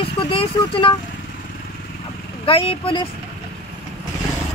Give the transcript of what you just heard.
इसको दी सूचना, गई पुलिस।